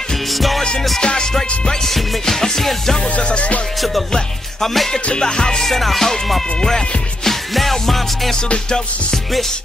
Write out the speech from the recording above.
Stars in the sky, straight spacing me. I'm seeing doubles as I swerve to the left. I make it to the house and I hold my breath. Now mom's answer the door suspicious.